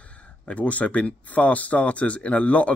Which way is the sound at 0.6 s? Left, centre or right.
Left.